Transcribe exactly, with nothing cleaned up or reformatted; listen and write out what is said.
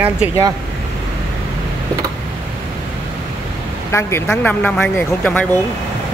Anh chị nha. Đăng kiểm tháng năm năm hai nghìn không trăm hai mươi bốn.